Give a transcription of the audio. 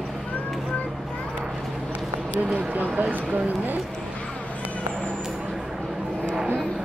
ルネちゃん賢いね。うん。